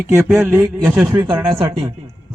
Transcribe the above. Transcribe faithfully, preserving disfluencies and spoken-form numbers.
के P L league यशस्वी करण्यासाठी.